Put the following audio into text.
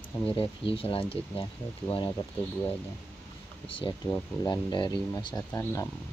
Kami review selanjutnya bagaimana pertumbuhannya usia 2 bulan dari masa tanam.